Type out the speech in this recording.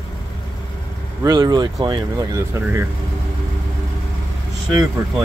Really, really clean. I mean, look at this under here. Super clean.